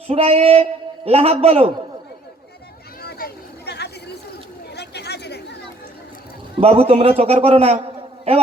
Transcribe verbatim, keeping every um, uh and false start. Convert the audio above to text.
সূরায়ে লাহাব বলো। বাবু, তোমরা চকার করো না।